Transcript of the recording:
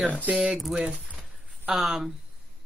They're big with.